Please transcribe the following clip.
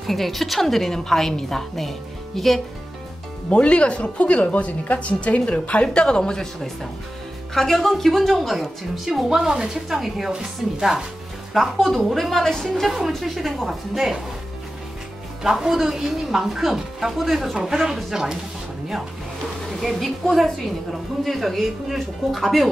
굉장히 추천드리는 바입니다. 네, 이게 멀리 갈수록 폭이 넓어지니까 진짜 힘들어요. 밟다가 넘어질 수가 있어요. 가격은 기분 좋은 가격, 지금 15만 원에 책정이 되어 있습니다. 락보드 오랜만에 신제품이 출시된 것 같은데 락보드인 만큼 락보드에서 저 pedalboard 진짜 많이 샀었거든요. 되게 믿고 살 수 있는 그런 품질 좋고 가벼운.